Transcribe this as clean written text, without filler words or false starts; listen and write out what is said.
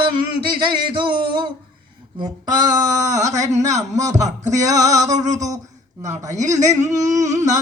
ചെയ്തു. മുട്ടാതെന്നമ്മ ഭക്തിയാതൊഴുതു നടയിൽ നിന്ന.